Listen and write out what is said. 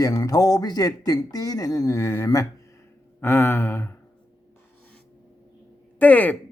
ยงโทพิเศษเสียงตรีเนี่ย หันก่อ เตพ